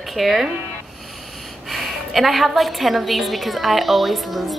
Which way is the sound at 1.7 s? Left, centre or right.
Centre.